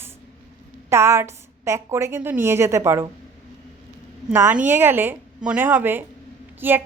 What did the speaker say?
Tarts pack করে কিন্তু নিয়ে যেতে পারো। না নিয়ে গেলে মনে হবে কি।